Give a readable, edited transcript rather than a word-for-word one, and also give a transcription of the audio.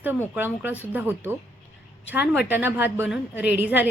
मोकळा मोकळासुद्धा होतो. छान वाटाणा भात बनवून रेडी झाले.